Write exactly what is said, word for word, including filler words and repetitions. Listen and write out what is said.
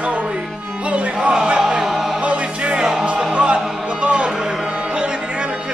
Holy, holy Ron Whitman, holy James, the Broughton, the Baldwin, holy the anarchist.